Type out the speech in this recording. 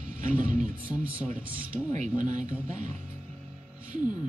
I'm gonna need some sort of story when I go back.